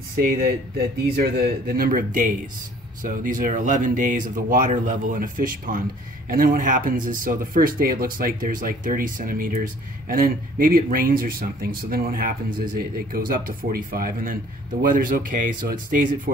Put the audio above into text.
Say that these are the number of days. So these are 11 days of the water level in a fish pond. And then what happens is, so the first day it looks like there's like 30 centimeters, and then maybe it rains or something. So then what happens is it goes up to 45, and then the weather's okay, so it stays at